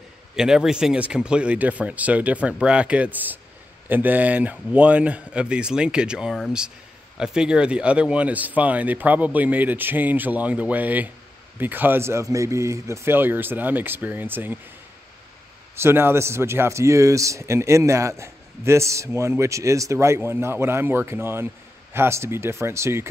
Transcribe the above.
And everything is completely different. So different brackets, and then one of these linkage arms. I figure the other one is fine. They probably made a change along the way because of maybe the failures that I'm experiencing. So now this is what you have to use. And in that, this one, which is the right one, not what I'm working on, has to be different. So you